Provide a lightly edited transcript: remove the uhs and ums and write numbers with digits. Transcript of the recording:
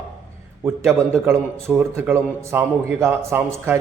ഉറ്റ ബന്ധുക്കളും സുഹൃത്തുക്കളും സാമൂഹിക സാംസ്കാരിക.